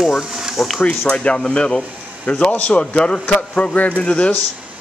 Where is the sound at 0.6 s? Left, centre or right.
Centre.